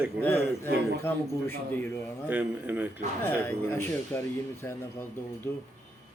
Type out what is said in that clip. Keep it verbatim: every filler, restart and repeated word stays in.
Evet, evet, kamu kuruluşu değil o ona. Em, emekli. He, aşağı yukarı yirmi seneden fazla oldu.